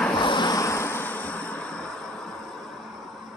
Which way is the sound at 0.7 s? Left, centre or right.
Left.